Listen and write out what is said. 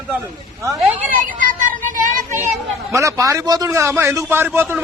ఎగిరి ఎగిరి తంతారు, నేను ఏడ పోయేది? మళ్ళా పారిపోతుండు కదా అమ్మా, ఎందుకు పారిపోతుండు?